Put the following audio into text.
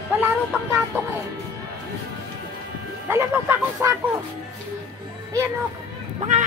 Wala raw pang gatong eh. Dala mo pa akong sako. Ayan o, mga